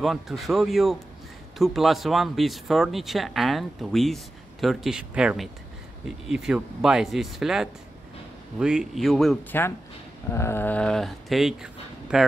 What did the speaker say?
Want to show you 2+1 with furniture and with Turkish permit. If you buy this flat, you will can take.